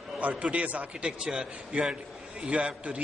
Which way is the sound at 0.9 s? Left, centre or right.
Centre.